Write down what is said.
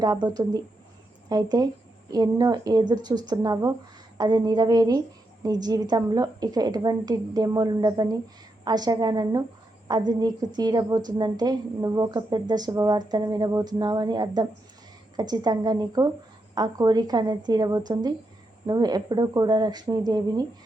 రాబోతుంది. అయితే ఎన్నో ఎదురు చూస్తున్నావో అది నెరవేరి నీ జీవితంలో ఇక ఎటువంటి డెమోలు ఉండవని ఆశగా నన్ను అది నీకు తీరబోతుందంటే నువ్వు ఒక పెద్ద శుభవార్తను వినబోతున్నావు అని అర్థం. ఖచ్చితంగా నీకు ఆ కోరిక అనేది తీరబోతుంది. నువ్వు ఎప్పుడూ కూడా లక్ష్మీదేవిని.